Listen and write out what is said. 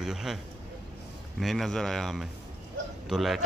जो है नहीं नज़र आया हमें, तो लाइट।